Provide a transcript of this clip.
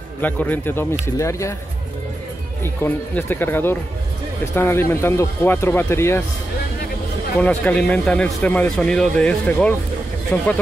La corriente domiciliaria, y con este cargador están alimentando 4 baterías con las que alimentan el sistema de sonido de este Golf. Son 4.